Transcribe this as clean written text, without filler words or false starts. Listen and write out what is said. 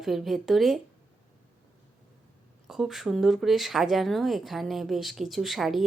এর ভেতরে খুব সুন্দর করে সাজানো, এখানে বেশ কিছু শাড়ি।